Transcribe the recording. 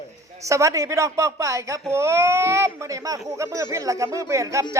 สวัสดีพี่น้องป้องปายครับผม มื้อนี้มาคู่กับมือพิณและกับมือเบสครับ